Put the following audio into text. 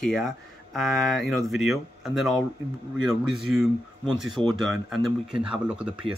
here, you know, the video, and then I'll, you know, resume once it's all done, and then we can have a look at the PS.